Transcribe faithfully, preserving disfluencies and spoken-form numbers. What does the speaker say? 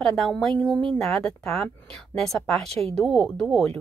Pra dar uma iluminada, tá? Nessa parte aí do, do olho.